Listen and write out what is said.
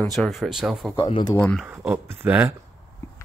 Sorry for itself, I've got another one up there.